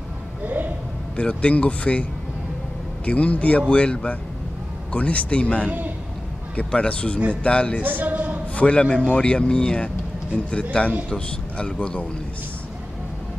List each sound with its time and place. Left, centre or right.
1.1 s speech: left
3.1 s speech: left
7.8 s speech: right
8.5 s speech: left